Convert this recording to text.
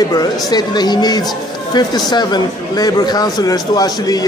Labour, stating that he needs 57 Labour councillors to actually